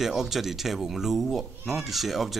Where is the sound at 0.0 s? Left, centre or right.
Centre.